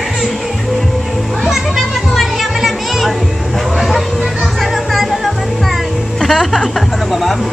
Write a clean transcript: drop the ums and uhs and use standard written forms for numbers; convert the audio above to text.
Kuha na ba tuwalya malamig? Talo-talo naman tayo. Ano ba, ma'am?